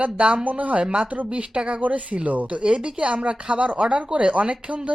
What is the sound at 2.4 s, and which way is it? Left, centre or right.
Speech, right.